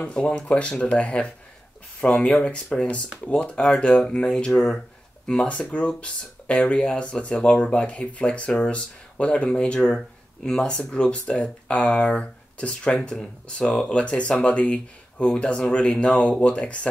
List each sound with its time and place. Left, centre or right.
0.0 s speech: centre